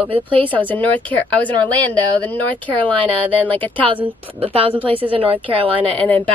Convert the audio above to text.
Over the place. I was in Orlando, then North Carolina, then like a thousand places in North Carolina, and then back.